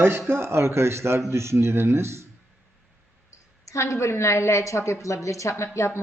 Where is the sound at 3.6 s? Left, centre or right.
Left.